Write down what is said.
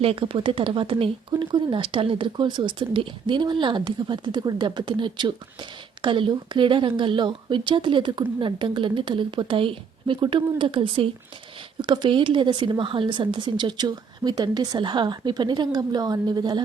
లేకపోతే తర్వాతనే కొన్ని కొన్ని నష్టాలను ఎదుర్కోవాల్సి వస్తుంది. దీనివల్ల ఆర్థిక పరిస్థితి కూడా దెబ్బతినొచ్చు. కళలు, క్రీడా రంగాల్లో విద్యార్థులు ఎదుర్కొంటున్న అడ్డంకులన్నీ తొలగిపోతాయి. మీ కుటుంబంతో కలిసి ఒక ఫెయిర్ లేదా సినిమా హాల్ను సందర్శించవచ్చు. మీ తండ్రి సలహా మీ పని రంగంలో అన్ని విధాలా.